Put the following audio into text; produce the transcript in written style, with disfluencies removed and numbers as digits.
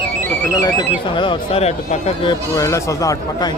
So పిల్లలు అయితే చూసాం కదా, ఒకసారి అటు పక్కకి వెళ్ళేసి వద్దాం. అటు పక్క.